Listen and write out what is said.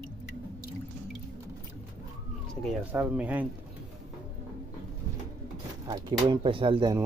Así que ya saben, mi gente. Aquí voy a empezar de nuevo.